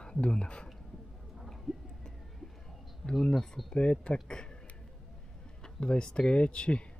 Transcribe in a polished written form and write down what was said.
Dunav. Dunav u petak, 23.